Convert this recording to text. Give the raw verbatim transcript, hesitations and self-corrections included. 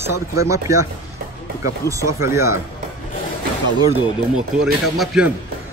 Sabe que vai mapear. O capuz sofre ali a, o calor do, do motor aí, acaba mapeando.